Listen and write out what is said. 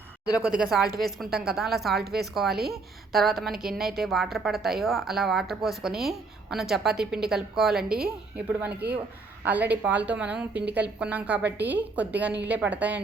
అందులో కొద్దిగా సాల్ట్ వేసుకుంటాం కదా, అలా సాల్ట్ వేసుకోవాలి. తర్వాత మనకి ఎన్నైతే వాటర్ పడతాయో అలా వాటర్ పోసుకొని మనం చపాతీ పిండి కలుపుకోవాలండి. ఇప్పుడు మనకి ఆల్రెడీ పాలతో మనం పిండి కలుపుకున్నాం కాబట్టి కొద్దిగా నీళ్ళే పడతాయండి.